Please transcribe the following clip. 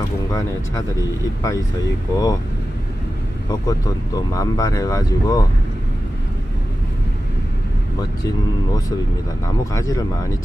공간에 차들이 이빠이 서 있고 벚꽃도 또 만발해 가지고 멋진 모습입니다. 나무 가지를 많이.